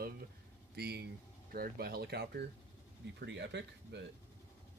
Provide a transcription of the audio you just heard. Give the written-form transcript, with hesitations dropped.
Being dragged by helicopter. Be pretty epic, but.